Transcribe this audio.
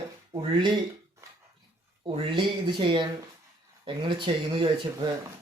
ഉള്ളി ഇത് ചെയ്യാൻ എങ്ങനെ ചെയ്യുന്നു ചോദിച്ചപ്പോൾ.